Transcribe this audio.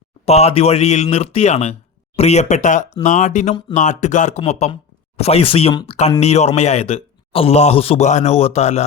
പാതി വഴിയിൽ നിർത്തിയാണ് പ്രിയപ്പെട്ട നാടിനും നാട്ടുകാർക്കുമൊപ്പം ഫൈസിയും കണ്ണീരോർമ്മയായത്. അള്ളാഹു സുബ്ഹാനഹു വ തആല.